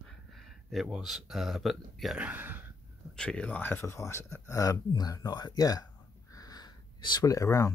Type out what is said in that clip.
It was, but yeah, treat it like Hefeweizen. No, not, yeah. Swill it around.